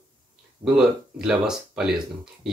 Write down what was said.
было для вас полезным.